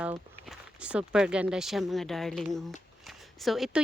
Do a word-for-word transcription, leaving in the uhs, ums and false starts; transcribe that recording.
Super ganda siya, mga darling, oh. So ito.